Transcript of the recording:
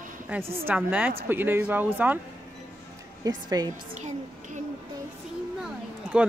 There's a stand there to put your loo rolls on. Yes, Phoebes. Can they see mine? Go on.